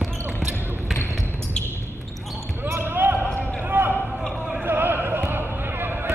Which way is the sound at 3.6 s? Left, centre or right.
Right.